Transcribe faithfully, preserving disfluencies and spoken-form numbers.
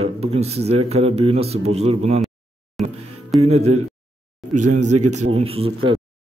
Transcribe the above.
Bugün sizlere kara büyü nasıl bozulur bunu anlatacağım. Büyü nedir? Üzerinize getiren olumsuzluklar.